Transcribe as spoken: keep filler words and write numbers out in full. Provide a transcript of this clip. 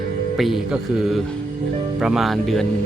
ปีก็คือ ประมาณเดือน